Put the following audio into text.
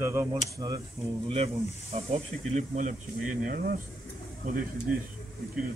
Εδώ με όλους τους συναδέλφους που δουλεύουν απόψε και λείπουμε όλοι από τις οικογένειές μας. Ο διευθυντής, ο κ.